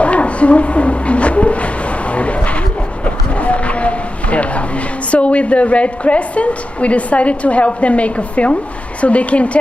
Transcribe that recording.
So with the Red Crescent, we decided to help them make a film so they can tell.